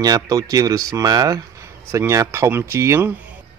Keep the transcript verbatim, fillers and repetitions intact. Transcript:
ញ្ញាតូចជាងឬស្មើសញ្ញាធំជាង។